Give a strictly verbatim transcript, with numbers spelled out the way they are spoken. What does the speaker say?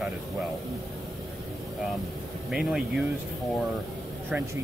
As well. Um, mainly used for trenching.